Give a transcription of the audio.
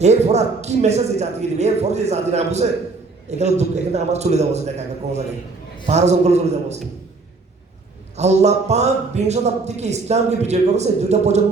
এরপর আর কি মেসেজ এই জাতিকে দিবে? এরপর যে জাতি না বুঝে, এখানে দুঃখ, এখানে আমার চলে যাবো দেখা কোনো জায়গায় পাহাড় জঙ্গলে চলে যাবো। আল্লাহ পাক বিংশ শতাব্দীকে ইসলামকে বিজয় করেছে দুইটা প্রজন্ম।